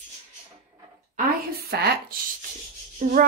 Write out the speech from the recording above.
I have fetched.